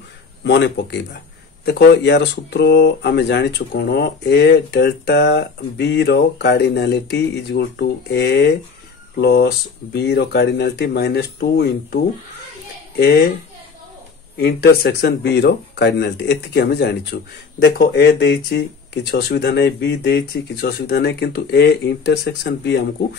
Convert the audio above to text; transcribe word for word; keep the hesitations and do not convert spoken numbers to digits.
ମନେ ପକେଇବା। ଦେଖ, ୟାର ସୂତ୍ର ଆମେ ଜାଣିଛୁ କଣ? ଏ ଡେଲ୍ଟା ବି ର cardinality is equal to A plus B ର cardinality minus two into A intersection B ର କାର୍ଡିନାଲିଟି। ଏତିକି ଆମେ ଜାଣିଛୁ। ଦେଖ, ଏ ଦେଇଛି, କିଛି ଅସୁବିଧା ନାହିଁ। ବି ଦେଇଛି, କିଛି ଅସୁବିଧା ନାହିଁ। କିନ୍ତୁ ଏ ଇଣ୍ଟରସେକ୍ସନ ବି ଆମକୁ।